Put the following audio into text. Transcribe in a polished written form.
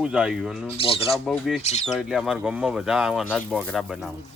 જ આવ્યું અને બોઘરા બહુ બેસ્ટ હતો, એટલે અમારા ગામમાં બધા આના જ બોઘરા બનાવે.